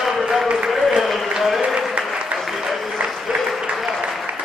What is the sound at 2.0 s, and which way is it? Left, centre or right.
Applause, right.